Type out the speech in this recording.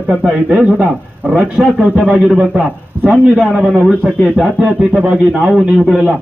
ಈ ದೇಶದ ರಕ್ಷಾ ಕವಚವಾಗಿರುವಂತಹ ಸಂವಿಧಾನವನ್ನು ಉಳಿಸಕ್ಕೆ ಜಾತ್ಯತೀತವಾಗಿ ನಾವು ನೀವುಗಳೆಲ್ಲ.